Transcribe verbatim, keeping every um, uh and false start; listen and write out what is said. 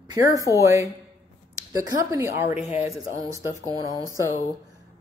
Purifoy, the company already has its own stuff going on. So